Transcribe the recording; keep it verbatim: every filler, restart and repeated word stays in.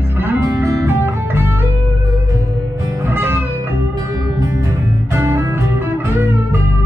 (no speech)